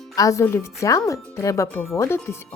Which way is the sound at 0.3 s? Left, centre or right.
Left.